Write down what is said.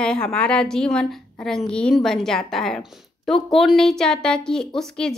हमारा जीवन रंगीन बन जाता है। तो कौन नहीं चाहता कि उसके।